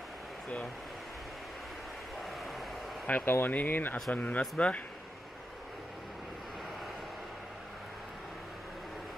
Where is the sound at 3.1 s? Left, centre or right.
Left.